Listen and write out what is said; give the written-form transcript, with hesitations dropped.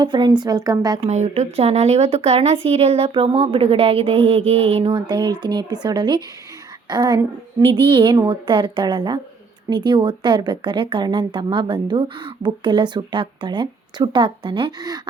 Friends, welcome back my YouTube channel. ಇವತ್ತು Karna ಸೀರಿಯಲ್ದ promo ಬಿಡುಗಡೆ ಆಗಿದೆ. ಹೇಗೆ ಏನು ಅಂತ ಹೇಳ್ತೀನಿ. ಎಪಿಸೋಡಲ್ಲಿ ನಿಧಿ ಏನು ಓದ್ತಾ ಇರ್ತಾಳಲ್ಲ, ನಿಧಿ ಓದ್ತಾ ಇರ್ಬೇಕಾದ್ರೆ ಕರ್ಣನ ತಮ್ಮ ಬಂದು ಬುಕ್ಕೆಲ್ಲ ಸುಟ್ಟಾಕ್ತಾನೆ.